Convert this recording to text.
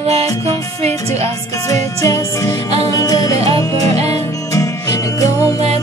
Life come free to us, 'cause we're just under the upper end. And go mad.